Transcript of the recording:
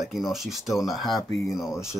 Like, you know, she's still not happy, you know, it's